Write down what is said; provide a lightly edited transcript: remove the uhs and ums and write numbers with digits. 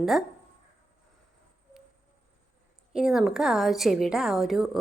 ഇനി നമുക്ക് ആ ചെവിയുടെ ആ ഒരു